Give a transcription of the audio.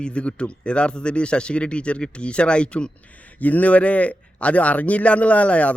ഇത് കിട്ടും. യഥാർത്ഥത്തിൽ ശശികല ടീച്ചർക്ക് ടീച്ചറായിട്ടും ഇന്ന് വരെ അത് അറിഞ്ഞില്ല എന്നുള്ളതല്ല.